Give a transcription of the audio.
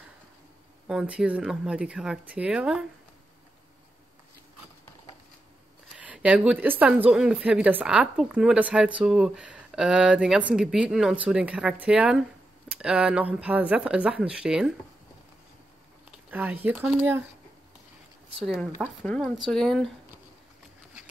Und hier sind nochmal die Charaktere. Ja gut, ist dann so ungefähr wie das Artbook, nur dass halt zu den ganzen Gebieten und zu den Charakteren noch ein paar Sachen stehen. Ah, hier kommen wir zu den Waffen und zu den